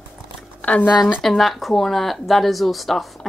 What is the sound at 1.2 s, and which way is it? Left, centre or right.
Speech, centre.